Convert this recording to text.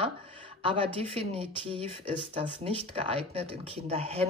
Aber definitiv ist das nicht geeignet in Kinderhänden.